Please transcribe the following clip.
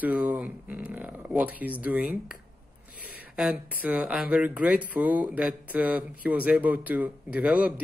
To what he's doing. And I'm very grateful that he was able to develop.